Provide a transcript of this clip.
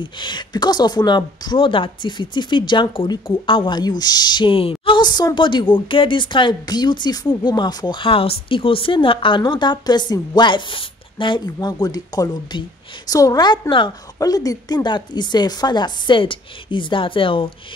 Because of una brother Tiffy Tiffy Jankoriko, how are you? Shame. How somebody go get this kind beautiful woman for house, e go say na another person wife na e wan go dey kolobi. So right now, only the thing that his father said is that.